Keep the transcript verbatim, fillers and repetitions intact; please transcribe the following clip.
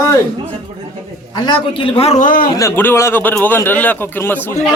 ಅಲ್ಲ ಇಲ್ಲಿ ಬಾರು. ಇಲ್ಲ, ಗುಡಿ ಒಳಗ ಬರ್ರಿ, ಹೋಗನ್ರಿ. ಅಲ್ಲಿ ಯಾಕೆ ಹೋಗ್ಕಿರ್ ಮತ್ತೆ ಸುಮ್ನೆ?